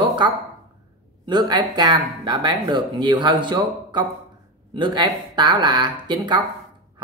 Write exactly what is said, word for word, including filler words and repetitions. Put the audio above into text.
Cốc nước ép cam đã bán được nhiều hơn số cốc nước ép táo là chín cốc.